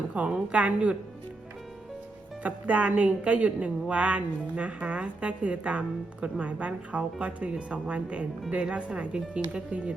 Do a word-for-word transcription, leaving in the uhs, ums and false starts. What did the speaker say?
ของการหยุด สัปดาห์หนึ่งก็หยุดหนึ่งวันนะคะก็คือตามกฎหมายบ้านเขาก็จะหยุด สอง วันแต่โดยลักษณะจริงๆ ก็คือหยุด